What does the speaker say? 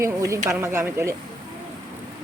Yung uling para magamit ulit.